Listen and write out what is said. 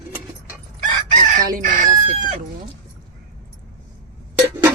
தக்காளி மிளகாய் சேர்த்துக்கிடுவோம்.